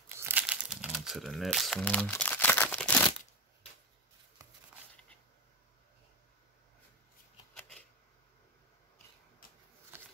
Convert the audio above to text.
On to the next one.